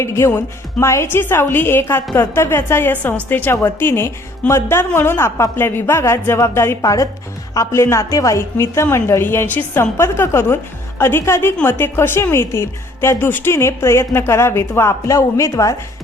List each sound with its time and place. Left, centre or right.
0.0 s a woman's voice: left